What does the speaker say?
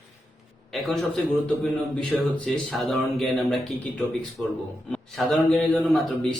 এখন সবচেয়ে গুরুত্বপূর্ণ বিষয় হচ্ছে সাধারণ জ্ঞান আমরা কি কি টপিকস পড়ব। সাধারণ জ্ঞানের জন্য মাত্র 20